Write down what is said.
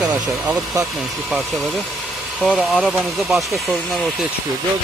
Arkadaşlar, alıp takmayın şu parçaları. Sonra arabanızda başka sorunlar ortaya çıkıyor.